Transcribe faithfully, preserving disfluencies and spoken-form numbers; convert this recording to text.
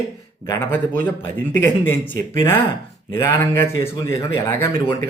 గణపతి పూజ పదింటికి అని నేను చెప్పినా నిదానంగా చేసుకుని చేసుకుంటే ఎలాగా మీరు ఒంటి.